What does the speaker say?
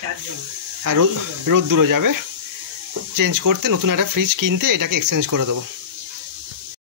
আর রোদ্দুরও যাবে চেঞ্জ করতে, নতুন একটা ফ্রিজ কিনতে, এটাকে এক্সচেঞ্জ করে দেবো।